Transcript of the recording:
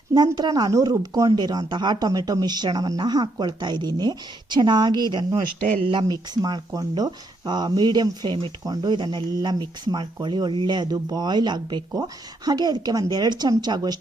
ನಂತರ ನಾನು ರುಬ್ಕೊಂಡಿರೋಂತಹ ಟೊಮೆಟೊ ಮಿಶ್ರಣವನ್ನು ಹಾಕ್ಕೊಳ್ತಾ ಇದ್ದೀನಿ. ಚೆನ್ನಾಗಿ ಇದನ್ನು ಅಷ್ಟೇ ಎಲ್ಲ ಮಿಕ್ಸ್ ಮಾಡಿಕೊಂಡು ಮೀಡಿಯಮ್ ಫ್ಲೇಮ್ ಇಟ್ಕೊಂಡು ಇದನ್ನೆಲ್ಲ ಮಿಕ್ಸ್ ಮಾಡ್ಕೊಳ್ಳಿ. ಒಳ್ಳೆ ಅದು ಬಾಯ್ಲ್ ಆಗಬೇಕು. ಹಾಗೆ ಅದಕ್ಕೆ ಒಂದೆರಡು ಚಮಚ ಆಗುವಷ್ಟು.